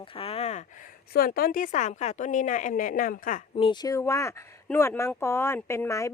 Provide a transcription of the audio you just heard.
ค่ะ ส่วนต้นที่ 3 ค่ะ ต้นนี้นะแอมแนะนำค่ะ มีชื่อว่าหนวดมังกรเป็นไม้